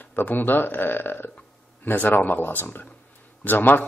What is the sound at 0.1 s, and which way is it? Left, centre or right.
Speech, left.